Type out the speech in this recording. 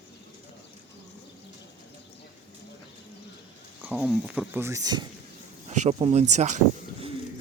Комбо пропозиції. А що по млинцях?